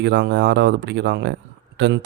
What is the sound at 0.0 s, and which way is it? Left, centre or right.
Speech, right.